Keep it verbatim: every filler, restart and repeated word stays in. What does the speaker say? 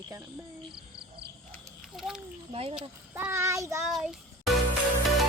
കാണാം. Bye bye പറ. Bye guys.